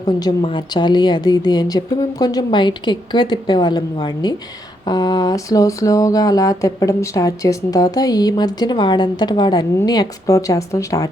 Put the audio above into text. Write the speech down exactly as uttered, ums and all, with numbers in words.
కొంచెం మార్చాలి అది ఇది అని చెప్పి మేము కొంచెం బయటికి ఎక్కువే తిప్పేవాళ్ళం వాడిని. స్లో స్లోగా అలా తిప్పడం స్టార్ట్ చేసిన తర్వాత ఈ మధ్యన వాడంతట వాడు అన్నీ ఎక్స్ప్లోర్ చేస్తాం స్టార్ట్.